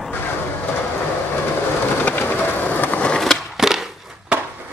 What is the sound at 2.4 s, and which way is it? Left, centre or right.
Skateboard, left.